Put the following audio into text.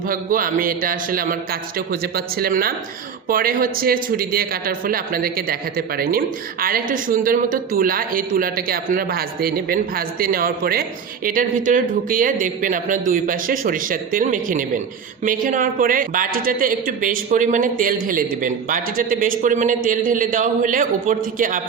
দুর্ভাগ্য, আমি এটা আসলে আমার কাজটা খুঁজে পাচ্ছিলাম না। পরে হচ্ছে ছুরি দিয়ে কাটার ফলে আপনাদেরকে দেখাতে পারিনি। আর একটা সুন্দর মতো তুলা, এই তুলাটাকে আপনারা ভাঁজ দিয়ে নেবেন। ভাঁজ দিয়ে নেওয়ার পরে এটার ভিতরে ঢুকিয়ে দেখবেন আপনার দুই পাশে সরিষার তেল মেখে নেবেন। মেখে নেওয়ার পরে বাটিটাতে একটু বেশ পরিমাণে তেল ঢেলে দিবেন। বাটিটাতে বেশ পরিমাণে তেল ঢেলে দেওয়া হলে উপর থেকে।